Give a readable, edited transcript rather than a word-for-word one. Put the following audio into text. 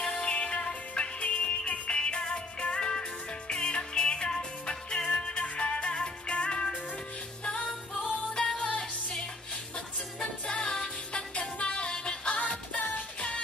너보다 훨씬 멋진 남자 나타나면 어떡하니?